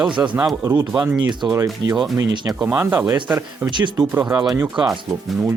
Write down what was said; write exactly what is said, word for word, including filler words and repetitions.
Зазнав Руд Ван Ністелрой. Його нинішня команда Лестер вчисту програла Ньюкаслу.